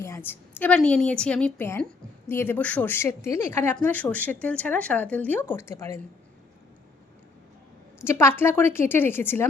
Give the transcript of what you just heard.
পেঁয়াজ। এবার নিয়ে নিয়েছি আমি প্যান, দিয়ে দেবো সর্ষের তেল। এখানে আপনারা সর্ষের তেল ছাড়া সাদা তেল দিয়েও করতে পারেন। যে পাতলা করে কেটে রেখেছিলাম।